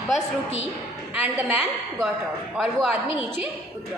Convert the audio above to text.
बस रुकी। And the man got off, और वो आदमी नीचे उतरा।